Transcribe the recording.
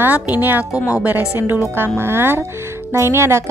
Ini aku mau beresin dulu kamar. Nah, ini ada.